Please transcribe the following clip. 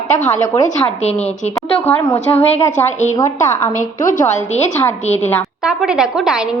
ঘরটা ভালো করে ঝাড় দিয়ে নিয়েছি। দুটো ঘর মোছা হয়ে গেছে, আর এই ঘরটা আমি একটু জল দিয়ে ঝাড় দিয়ে দিলাম। তারপরে দেখো ডাইনিং।